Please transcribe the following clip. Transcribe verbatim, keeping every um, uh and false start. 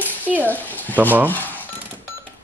İstiyor. Tamam.